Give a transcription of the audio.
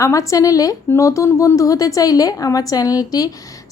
আমার চ্যানেলে নতুন বন্ধু হতে চাইলে আমার চ্যানেলটি